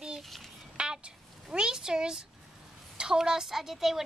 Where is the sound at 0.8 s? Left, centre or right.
Right.